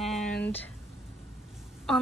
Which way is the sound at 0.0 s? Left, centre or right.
Centre.